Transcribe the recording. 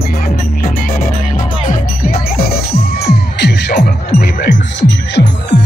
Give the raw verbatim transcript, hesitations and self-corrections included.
Remix.